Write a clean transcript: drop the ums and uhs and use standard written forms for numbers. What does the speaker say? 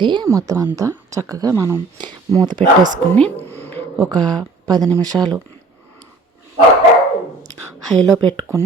మొత్తం అంతా చక్కగా మనం మూత పెట్టేసుకుని ఒక 10 నిమిషాలు హైలో పెట్టుకుని.